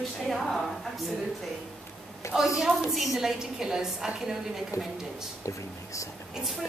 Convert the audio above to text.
They are, absolutely. Oh, if you haven't seen The Ladykillers, I can only recommend it. The remake set. It's free.